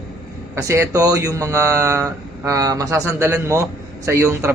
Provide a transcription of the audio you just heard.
Kasi ito yung mga masasandalan mo sa iyong trabaho.